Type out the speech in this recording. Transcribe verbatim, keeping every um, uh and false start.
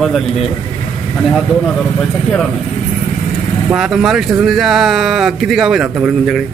झालेली आहे आणि हा दोन हजार रुपयाचा किराणा आहे. मग आता महाराष्ट्र शासनाच्या किती गाव आहेत आतापर्यंत तुमच्याकडे?